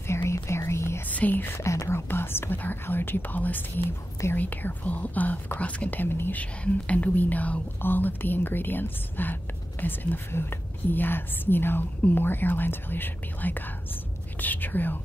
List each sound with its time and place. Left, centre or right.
0.0 s whispering: left
1.0 s whispering: left
1.6 s speech: left
5.9 s speech: left
6.3 s speech: left